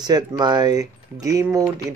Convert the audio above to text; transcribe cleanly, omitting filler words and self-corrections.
Set my game mode.